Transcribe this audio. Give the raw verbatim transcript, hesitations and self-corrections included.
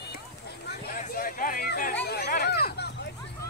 Got it, Ethan. Got it.